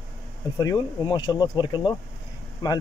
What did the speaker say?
الفريون، وما شاء الله تبارك الله. مع.